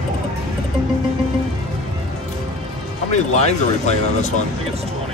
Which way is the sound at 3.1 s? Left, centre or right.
Left.